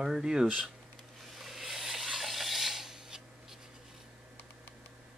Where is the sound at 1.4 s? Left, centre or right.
Centre.